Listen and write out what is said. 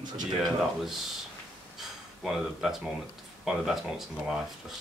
Yeah, that was one of the best moments in my life. Just.